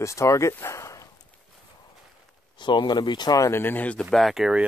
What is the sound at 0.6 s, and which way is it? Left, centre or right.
Speech, left.